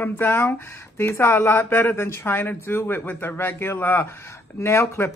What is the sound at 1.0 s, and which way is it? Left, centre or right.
Speech, left.